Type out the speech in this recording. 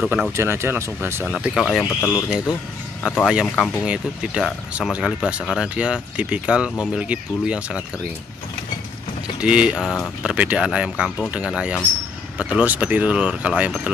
Kena hujan aja langsung basah. Tapi kalau ayam petelurnya itu atau ayam kampungnya itu tidak sama sekali basah karena dia tipikal memiliki bulu yang sangat kering. Jadi perbedaan ayam kampung dengan ayam petelur seperti itu lur. Kalau ayam petelur